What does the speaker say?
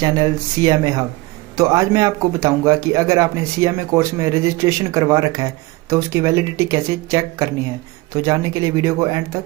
Channel CMA hub. तो आज मैं आपको बताऊंगा कि अगर आपने CMA course में रजिस्ट्रेशन करवा रखा है तो उसकी वैलिडिटी कैसे चेक करनी है। तो जानने के लिए वीडियो को एंड तक।